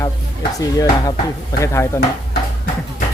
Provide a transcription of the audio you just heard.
ครับ FC เยอะนะครับที่ประเทศไทยตอนนี้